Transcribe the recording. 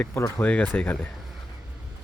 Plot হয়ে গেছে এখানে।